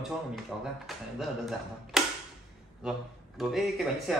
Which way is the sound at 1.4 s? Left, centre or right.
Centre.